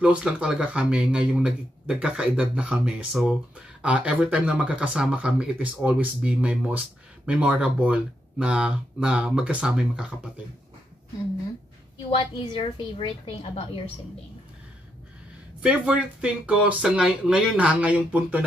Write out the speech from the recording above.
Close lang talaga kami ngayong nagkakaedad na kami. So, every time na magkakasama kami, it is always be my most memorable na magkasama yung magkakapatid. What is your favorite thing about your sibling? Favorite thing ko sa ngayon ha, ngayong punto.